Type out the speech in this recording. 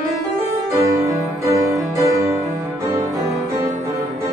(no speech)